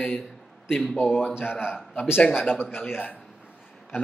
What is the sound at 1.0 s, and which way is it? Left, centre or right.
Speech, left.